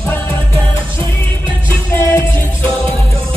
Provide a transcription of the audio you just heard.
I got a dream, but you made your choice.